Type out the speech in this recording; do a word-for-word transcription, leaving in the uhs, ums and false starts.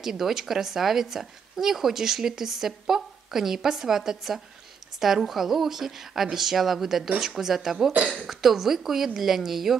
Дочь красавица, не хочешь ли ты, Сеппо, к ней посвататься?» Старуха Лоухи обещала выдать дочку за того, кто выкует для нее.